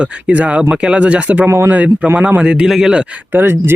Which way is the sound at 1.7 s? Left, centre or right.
Centre.